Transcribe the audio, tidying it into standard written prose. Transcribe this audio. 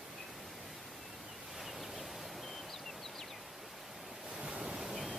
(no speech)